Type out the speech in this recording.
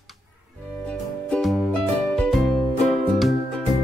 (no speech)